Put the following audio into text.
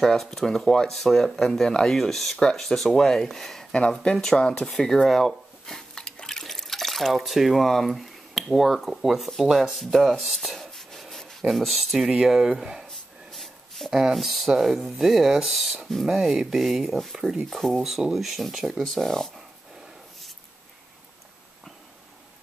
Between the white slip, and then I usually scratch this away, and I've been trying to figure out how to work with less dust in the studio, and so this may be a pretty cool solution. Check this out.